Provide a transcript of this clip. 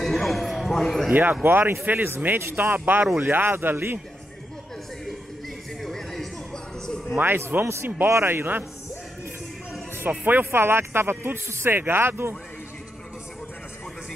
E agora, infelizmente, tá uma barulhada ali. Mas vamos embora aí, né? Só foi eu falar que tava tudo sossegado.